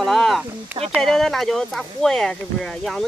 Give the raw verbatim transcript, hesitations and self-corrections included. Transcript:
了，你摘掉点辣椒咋活呀？是不是？样子。